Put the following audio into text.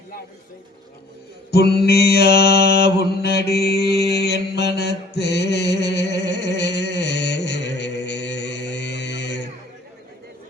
புண்ணியா உன்னடி என் மனத்தே.